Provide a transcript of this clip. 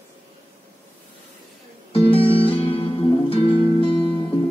(no speech)